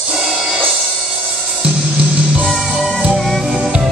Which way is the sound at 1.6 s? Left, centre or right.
Right.